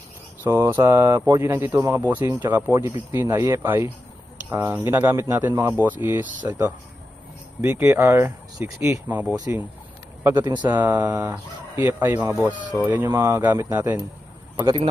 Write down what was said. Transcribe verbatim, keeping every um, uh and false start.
So sa four G ninety-two mga bossing tsaka four G fifteen na E F I, ang ginagamit natin mga boss is ito, B K R six E mga bossing. Pagdating sa E F I mga boss, so yan yung mga gamit natin. Pagdating